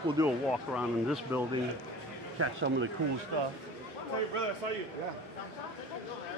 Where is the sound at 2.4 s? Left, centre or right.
Right.